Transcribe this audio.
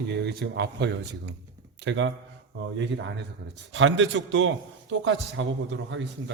이게 여기 지금 아파요, 지금. 제가 얘기를 안 해서 그렇지. 반대쪽도 똑같이 잡아보도록 하겠습니다.